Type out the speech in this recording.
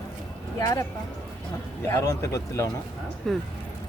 ಯಾರಪ್ಪ? ಯಾರು ಅಂತ ಗೊತ್ತಿಲ್ಲ ಅವನು.